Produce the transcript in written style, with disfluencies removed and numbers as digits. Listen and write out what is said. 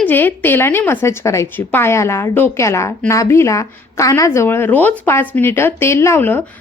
म्हणजे तेलाने मसाज करायची. पायाला, डोक्याला, नाभीला, कानाजवळ रोज 5 मिनिटं तेल लावलं.